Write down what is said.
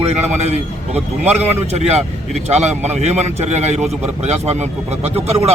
వినడం అనేది ఒక దుర్మార్గమైన చర్య. ఇది చాలా మనం హేమైన చర్యగా ఈరోజు ప్రజాస్వామ్యం ప్రతి ఒక్కరు కూడా.